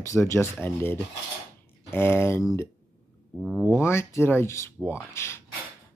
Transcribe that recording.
Episode just ended, and what did I just watch?